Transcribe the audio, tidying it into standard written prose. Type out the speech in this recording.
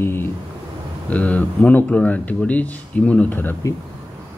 Monoclonal antibodies, immunotherapy.